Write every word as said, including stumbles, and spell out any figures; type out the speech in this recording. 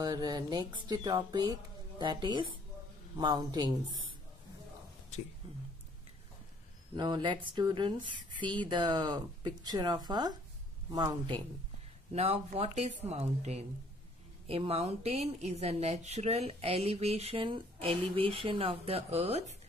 Our next topic, that is mountains. Now let students see the picture of a mountain. Now what is mountain? A mountain is a natural elevation elevation of the earth.